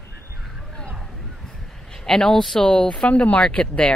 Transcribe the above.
And also from the market there.